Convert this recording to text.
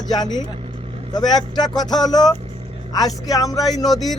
জানি। তবে একটা কথা হলো, আজকে আমরা এই নদীর